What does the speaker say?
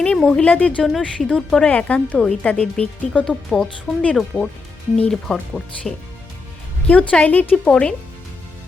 মহিলাদের জন্য সিঁদুর পরা একান্তই তাদের ব্যক্তিগত পছন্দের ওপর নির্ভর করছে। কেউ চাইলে এটি পরেন।